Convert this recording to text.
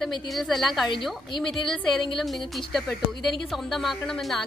Materials എല്ലാം കഴിഞ്ഞു. ഈ മെറ്റീരിയൽസ് ഏതെങ്കിലും നിങ്ങൾക്ക് ഇഷ്ടപ്പെട്ടു, ഇതെനിക്ക് സ്വന്തമാക്കണമെന്ന്.